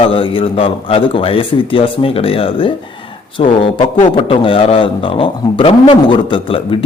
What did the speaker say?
இருந்தாலும் அதுக்கு வயசு வித்தியாசமே கிடையாது. ஸோ பக்குவப்பட்டவங்க யாராக இருந்தாலும் பிரம்ம முகூர்த்தத்தில்.